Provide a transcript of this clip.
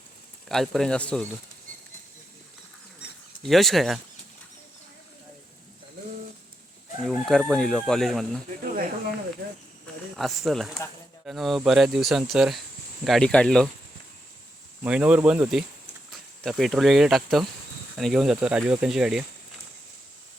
कालपर्यंत जास्त होतो. यश काय आणि ओमकार पण येलो कॉलेजमधनं असतला. मित्रांनो, बऱ्याच दिवसांतर गाडी काढलो. महिनाभर बंद होती, तर पेट्रोल वगैरे टाकतो आणि घेऊन जातो. राजू काकांची गाडी आहे.